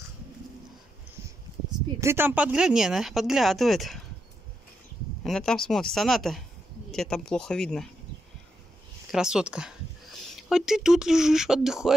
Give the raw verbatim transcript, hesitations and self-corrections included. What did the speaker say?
Спит. Ты там подглядывай. Не, она подглядывает. Она там смотрит. Соната, тебе там плохо видно. Красотка. А ты тут лежишь, отдыхаешь.